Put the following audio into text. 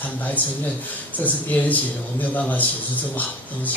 坦白承认，这是别人写的，我没有办法写出这么好的东西。